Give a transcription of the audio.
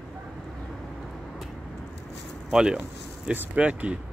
Olha, esse pé aqui.